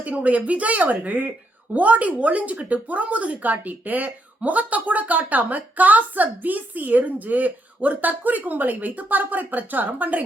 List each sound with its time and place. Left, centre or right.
0.0 s a woman's voice: right